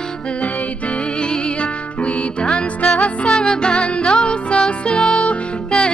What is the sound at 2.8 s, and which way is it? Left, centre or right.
Music, left.